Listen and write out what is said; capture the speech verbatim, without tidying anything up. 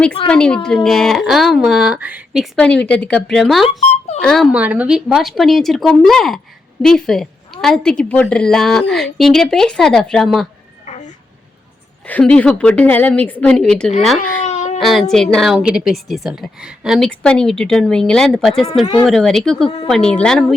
Mix பண்ணி விட்டுருங்க. ஆமாம், மிக்ஸ் பண்ணி விட்டதுக்கப்புறமா, ஆமாம், நம்ம வீ வாஷ் பண்ணி வச்சுருக்கோம்ல பீஃபு, அதை தூக்கி போட்டுடலாம். என்கிட்ட பேசாத அஃப்ராமா. பீஃபை போட்டு நல்லா மிக்ஸ் பண்ணி விட்டுடலாம். ஆ சரி, நான் உங்ககிட்ட பேசிட்டே சொல்கிறேன். மிக்ஸ் பண்ணி விட்டுட்டோன்னு வைங்களேன், அந்த பச்சை ஸ்மெல் போகிற வரைக்கும் குக் பண்ணிடலாம். நம்ம.